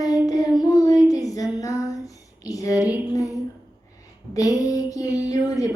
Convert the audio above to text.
Молитись за нас і за рідних. Деякі люди.